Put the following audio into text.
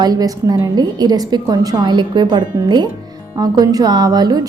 Oil వేసుకున్నానండి. ఈ రెసిపీకి కొంచెం ఆయిల్ ఎక్కువే పడుతుంది. కొంచెం ఆవాలు,